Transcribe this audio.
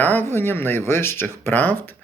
Явленням найвищих правд.